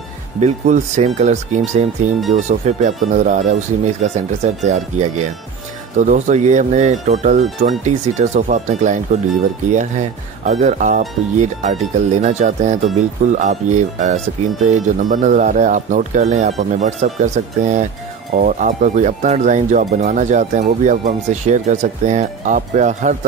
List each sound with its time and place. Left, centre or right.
0.4 s speech: right